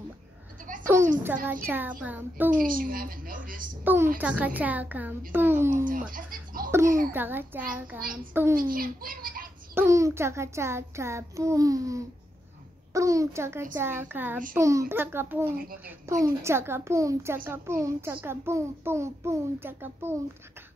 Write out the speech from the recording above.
Boom chaka chaka boom. Boom chaka chaka boom. Boom chaka chaka boom. Boom chaka chaka boom. Boom chaka chaka boom chaka boom. Boom chaka boom chaka boom chaka boom boom boom chaka boom.